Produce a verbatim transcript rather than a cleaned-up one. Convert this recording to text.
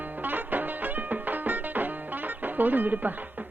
போதும் விடுப்பா.